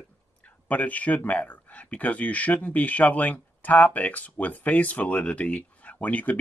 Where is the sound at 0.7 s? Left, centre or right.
Left.